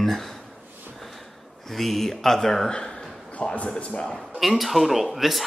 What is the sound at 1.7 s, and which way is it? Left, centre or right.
Speech, centre.